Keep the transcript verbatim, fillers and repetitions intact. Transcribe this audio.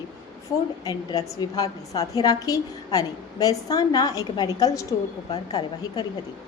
Food and drugs વિભાગને સાથે રાખી અને ભેસ્તાનના એક મેડિકલ સ્ટોર ઉપર કાર્યવાહી કરી હતી.